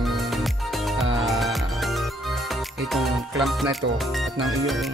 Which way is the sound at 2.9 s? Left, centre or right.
Centre.